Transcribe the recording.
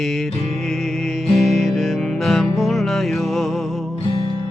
이름 난 몰라요.